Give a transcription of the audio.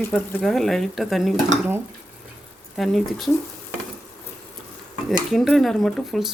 பதத்துக்காக லைட்டாக தண்ணி ஊற்றிக்கிறோம். தண்ணி ஊற்றிட்டு இதை கிண்டுற நேரம் மட்டும் ஃபுல்.